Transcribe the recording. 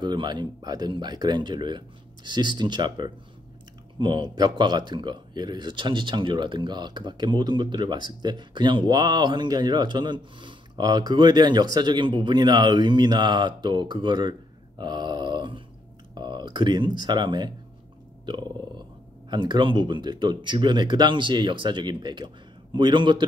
많이 받은 마이클 앤젤로의 시스틴 채플, 뭐 벽화 같은 거, 예를 들어서 천지창조라든가 그 밖에 모든 것들을 봤을 때 그냥 와우 하는 게 아니라 저는 그거에 대한 역사적인 부분이나 의미나 또 그거를 그린 사람의 또 한 그런 부분들, 또 주변의 그 당시의 역사적인 배경, 뭐 이런 것들.